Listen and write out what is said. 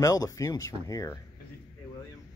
Smell the fumes from here. Hey, William.